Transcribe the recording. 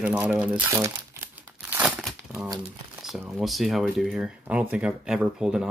An auto in this stuff. So we'll see how we do here. I don't think I've ever pulled an